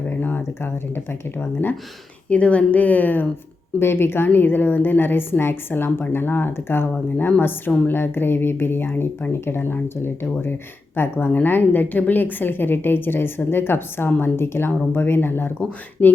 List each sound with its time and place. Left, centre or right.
0.2 s a woman's voice: left
2.3 s a woman's voice: left
3.8 s a woman's voice: left